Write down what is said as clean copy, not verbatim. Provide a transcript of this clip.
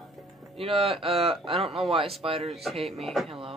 You know, I don't know why spiders hate me. Hello.